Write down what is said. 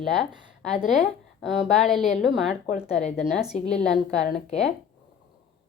ಆದರೆ ಬಾಳೆಲೆಯಲ್ಲೂ ಮಾಡ್ಕೊಳ್ತಾರೆ ಇದನ್ನು, ಸಿಗಲಿಲ್ಲ ಅನ್ನೋ ಕಾರಣಕ್ಕೆ.